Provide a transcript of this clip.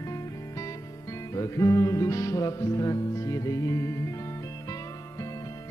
Făcând ușor abstracție de ei.